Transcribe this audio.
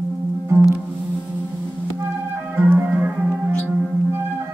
(no speech)